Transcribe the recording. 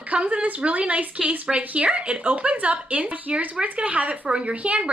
It comes in this really nice case right here. It opens up in here's where it's gonna have it for in your hand.